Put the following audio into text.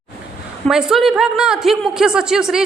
મહેસૂલ વિભાગના અધિક મુખ્ય સચિવ શ્રી.